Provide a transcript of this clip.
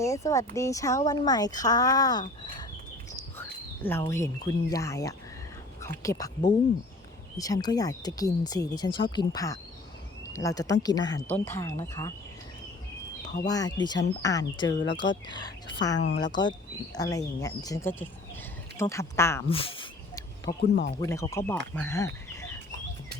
สวัสดีเช้าวันใหม่ค่ะ เราเห็นคุณยายอ่ะ เขาเก็บผักบุ้ง ดิฉันก็อยากจะกินสิ ดิฉันชอบกินผัก เราจะต้องกินอาหารต้นทางนะคะ เพราะว่าดิฉันอ่านเจอแล้วก็ ฟังแล้วก็อะไรอย่างเงี้ยดิฉันก็จะ ต้องทำตาม เพราะคุณหมอคุณอะไรเขาก็บอกมา